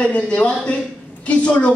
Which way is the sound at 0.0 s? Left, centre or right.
Left.